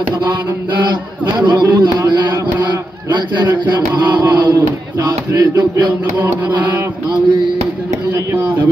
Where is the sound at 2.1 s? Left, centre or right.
Right.